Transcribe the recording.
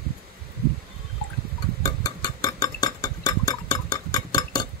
(no speech)